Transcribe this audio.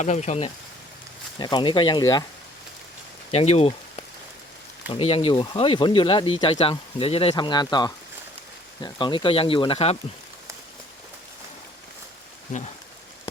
ท่านผู้ชมเนี่ย กล่องนี้ก็ยังเหลือ ยังอยู่ กล่องนี้ยังอยู่เฮ้ยฝนหยุดแล้วดีใจจังเดี๋ยวจะได้ทำงานต่อ เนี่ยกล่องนี้ก็ยังอยู่นะครับ เนี่ย